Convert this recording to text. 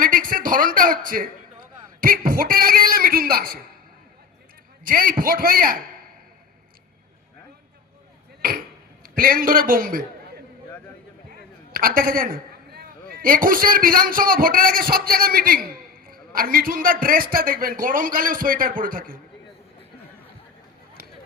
পলিটিক্সের ধরনটা হচ্ছে, ঠিক ভোটের আগে এলে মিঠুনদা আসে, যেই ভোট হয়ে যায় প্লেন ধরে বোম্বে, আর দেখা যায় না। 21-এর বিধানসভা ভোটের আগে সব জায়গায় মিটিং, আর মিঠুনদার ড্রেসটা দেখবেন গরমকালেও সোয়েটার পরে থাকে।